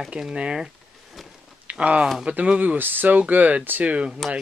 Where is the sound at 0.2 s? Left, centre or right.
Centre.